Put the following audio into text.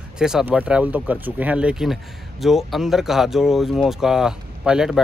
6-7 बार travel तो कर चुके हैं, लेकिन जो अंदर का जो वो उसका पायलट।